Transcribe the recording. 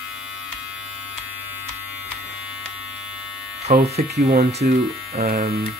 How thick you want to